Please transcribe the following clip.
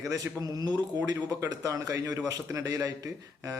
ഏകദേശം ഇപ്പം 300 കോടി രൂപക്കടുത്താണ് കഴിഞ്ഞ ഒരു വർഷത്തിനിടയിലായിട്ട്.